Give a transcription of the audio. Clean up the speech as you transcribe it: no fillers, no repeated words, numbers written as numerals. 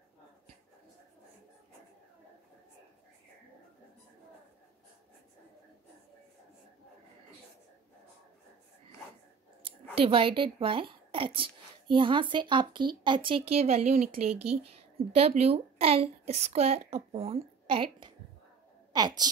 Divided by H. यहाँ से आपकी HA की वैल्यू निकलेगी WL square upon 8 H।